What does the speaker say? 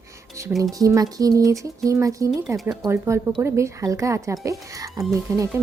মানে ঘি মাখিয়ে নিয়েছি। ঘি মাখিয়ে নিয়ে তারপরে অল্প অল্প করে বেশ হালকা চাপে আমি এখানে একটা